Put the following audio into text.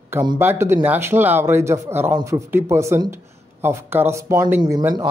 Compared to the national average of around 50% of corresponding women.